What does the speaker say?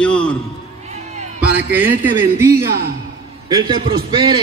Señor, para que Él te bendiga, Él te prospere.